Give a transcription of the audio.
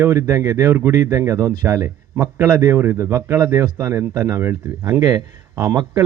ದೇವರಿದ್ದಂಗೆ, ದೇವ್ರ ಗುಡಿ ಇದ್ದಂಗೆ ಅದೊಂದು ಶಾಲೆ. ಮಕ್ಕಳ ದೇವರು ಇದು, ಮಕ್ಕಳ ದೇವಸ್ಥಾನ ಅಂತ ನಾವು ಹೇಳ್ತೀವಿ. ಹಾಗೆ ಆ ಮಕ್ಕಳ.